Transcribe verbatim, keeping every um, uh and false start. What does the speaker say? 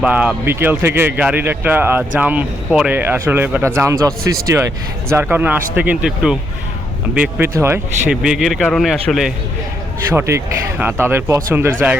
বা বিকেল থেকে গাড়ির একটা জাম পড়ে, আসলে একটা যানজট সৃষ্টি হয়, যার কারণে আসতে কিন্তু একটু বেগ পেতে হয়। সেই বেগের কারণে আসলে সঠিক তাদের পছন্দের জায়গা।